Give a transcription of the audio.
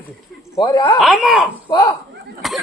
போறியா? ஆமா. போ.